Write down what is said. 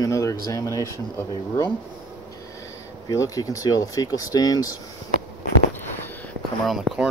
Another examination of a room. If you look, you can see all the fecal stains. Come around the corner.